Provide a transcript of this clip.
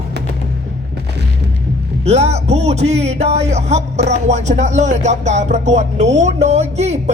และผู้ที่ได้รับรางวัลชนะเลิศกับการประกวดหนูน้อยยี่